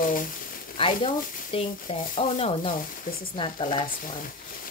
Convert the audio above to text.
I don't think that, oh no, this is not the last one.